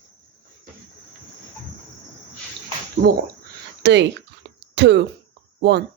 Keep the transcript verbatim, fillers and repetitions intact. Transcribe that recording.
Four, three, two, one.